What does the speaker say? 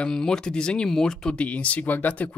Molti disegni molto densi, guardate qui.